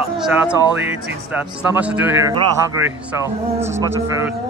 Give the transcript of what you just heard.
Shout out to all the 18 steps. It's not much to do here. We're not hungry, so it's just a bunch of food.